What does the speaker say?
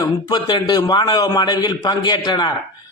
32 மாணவ மாணவிகள் பங்கேற்றனர்.